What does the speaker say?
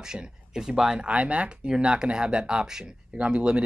If you buy an iMac, you're not going to have that option. You're going to be limited.